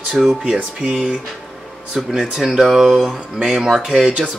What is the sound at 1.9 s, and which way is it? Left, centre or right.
Speech, centre.